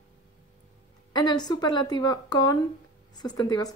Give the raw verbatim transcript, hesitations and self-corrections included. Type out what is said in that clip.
En el superlativo con sustantivos.